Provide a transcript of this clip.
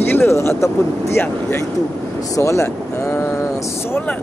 Pillar ataupun tiang, iaitu solat. Solat.